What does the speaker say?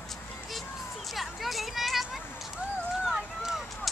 Did you see that? George, can I have one? Oh, no.